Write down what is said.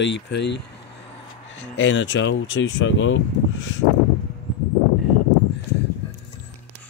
BP, Energol, two-stroke oil. Yeah.